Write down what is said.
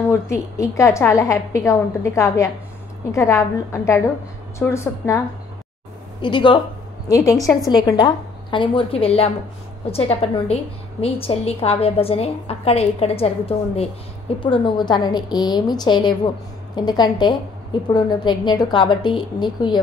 మూర్తి ఇంకా చాలా హ్యాపీగా ఉంటుంది కావ్య. ఇంకా రాహుల్ అంటాడు, చూడు స్వప్న, ఇదిగో ఈ టెన్షన్స్ లేకుండా హనీమూన్కి వెళ్ళాము. వచ్చేటప్పటి నుండి మీ చెల్లి కావ్య భజనే అక్కడ ఇక్కడ జరుగుతూ ఉంది. ఇప్పుడు నువ్వు తనని ఏమీ చేయలేవు, ఎందుకంటే ఇప్పుడు నువ్వు ప్రెగ్నెంట్ కాబట్టి నీకు.